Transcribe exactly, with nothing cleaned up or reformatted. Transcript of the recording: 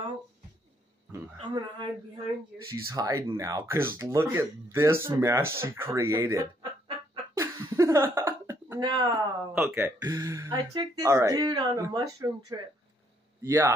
No. I'm gonna hide behind you. She's hiding now because look at this mess she created. No. Okay. I took this All right. dude on a mushroom trip. Yeah.